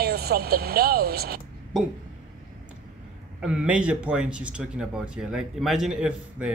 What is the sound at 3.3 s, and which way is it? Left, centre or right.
Speech, centre.